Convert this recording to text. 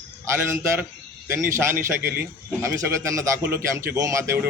आल्यानंतर त्यांनी शहानिशा केली. आम्ही सगळं त्यांना दाखवलं की आमची गोमाता एवढी.